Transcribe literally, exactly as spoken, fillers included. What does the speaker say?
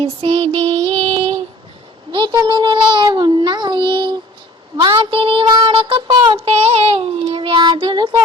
CDE విటమినులే ఉన్నాయి. వాటిని వాడకపోతే వ్యాధులు.